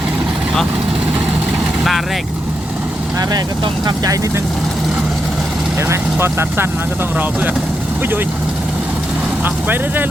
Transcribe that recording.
อ๋อ หน้าแรก หน้าแรกก็ต้องทำใจนิดนึง เห็นไหมพอตัดสั้นมาก็ต้องรอเพื่อนอุ้ย เอาไปเรื่อยๆ